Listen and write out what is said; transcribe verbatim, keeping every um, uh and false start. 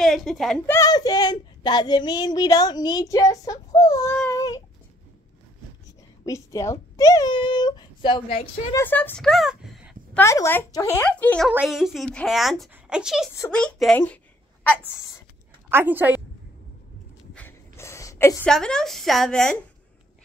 To ten thousand doesn't mean we don't need your support. We still do. So make sure to subscribe. By the way, Johanna's being a lazy pants and she's sleeping at, I can show you. It's seven oh seven.